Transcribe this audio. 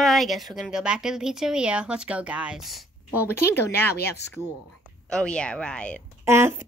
I guess we're gonna go back to the pizzeria. Let's go, guys. Well, we can't go now. We have school. Oh, yeah, right.